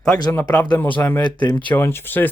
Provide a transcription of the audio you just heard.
Także naprawdę możemy tym ciąć wszystko.